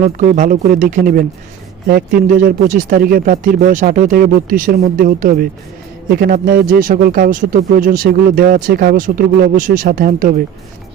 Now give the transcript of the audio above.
করে ভালো করে দেখে নেবেন। 1/3/2025 তারিখে প্রার্থীর বয়স 18 থেকে 32-এর মধ্যে হতে হবে। এখানে আপনাদের যে সকল কাগজপত্র প্রয়োজন সেগুলো দেওয়া আছে, কাগজপত্রগুলো অবশ্যই সাথে আনতে হবে।